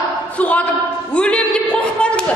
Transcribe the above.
Суға атып өлем деп қорықпадың ба?